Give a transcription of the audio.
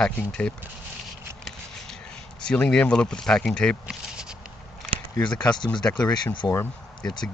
Packing tape. Sealing the envelope with packing tape. Here's the customs declaration form. It's a